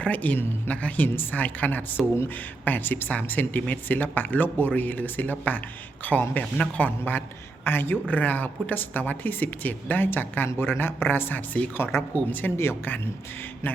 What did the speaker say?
ระอินทร์นะคะหินทรายขนาดสูง 83 เซนติเมตรศิลปะลพบุรี หรือศิลปะขอมแบบนครวัด อายุราวพุทธศตวรรษที่ 17 ได้จากการบูรณะปราสาทศรีขอรภูมิเช่นเดียวกันนะ